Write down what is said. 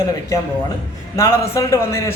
തന്നെ വെക്കാൻ പോവാണ്. നാളെ റിസൾട്ട് വന്നതിന്.